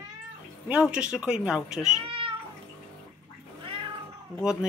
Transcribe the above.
Miauczysz tylko i miauczysz. Głodny.